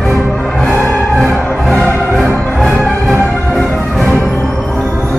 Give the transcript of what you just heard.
(no speech)